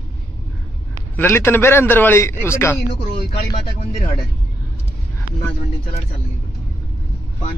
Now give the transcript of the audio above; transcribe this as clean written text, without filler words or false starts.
ललित ने बेरे अंदर वाली उसका। नहीं करो, काली माता का मंदिर हड़े नाज मंडी चला चलेंगे तो।